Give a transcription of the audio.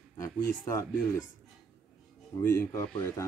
And if we start build this, we incorporate.